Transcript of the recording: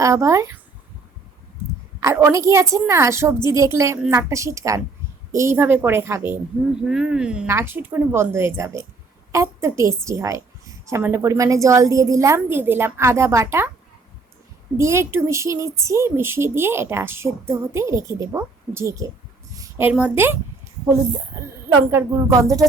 আবার আর অনেকেই আছেন না সবজি দেখলে নাকটা সিটকান, এইভাবে করে খাবেন, নাক সিটকানি বন্ধ হয়ে যাবে, এত টেস্টি হয়। সামান্য পরিমাণে জল দিয়ে দিলাম, দিয়ে দিলাম আদা বাটা, দিয়ে একটু মিশিয়ে নিচ্ছি। মিশিয়ে দিয়ে এটা সেদ্ধ হতে রেখে দেব ঢেকে। এর মধ্যে হলুদ লঙ্কার গুঁড়োর গন্ধটা।